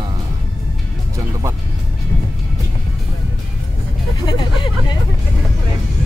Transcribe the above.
Hujan lebat.